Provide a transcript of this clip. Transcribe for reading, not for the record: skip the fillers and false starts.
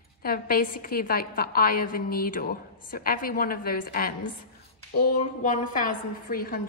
They're basically like the eye of a needle. So every one of those ends, all 1,300